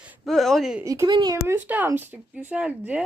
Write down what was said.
Bu 2023'te almıştık. Güzeldi.